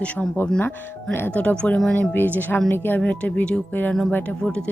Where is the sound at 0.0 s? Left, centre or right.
Left.